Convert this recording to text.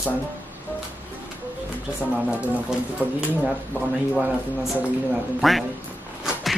Siyempre, samahan natin ng konti pag-iingat. Baka mahiwa natin ng sarili natin kamay.